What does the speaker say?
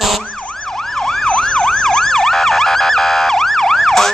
(no speech)